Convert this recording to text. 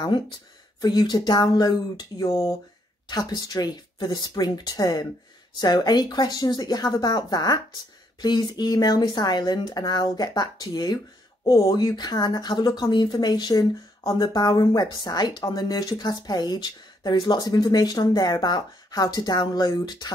For you to download your tapestry for the spring term. So any questions that you have about that, please email Miss Ireland and I'll get back to you. Or you can have a look on the information on the Bowerham website, on the nursery class page. There is lots of information on there about how to download